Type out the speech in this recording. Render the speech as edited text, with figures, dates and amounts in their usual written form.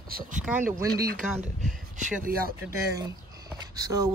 So it's kind of windy, kind of chilly out today. So.